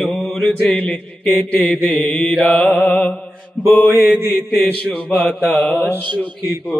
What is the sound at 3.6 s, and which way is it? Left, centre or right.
A man's voice, left.